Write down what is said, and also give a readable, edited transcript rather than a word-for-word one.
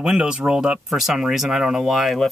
Windows rolled up for some reason. I don't know why I left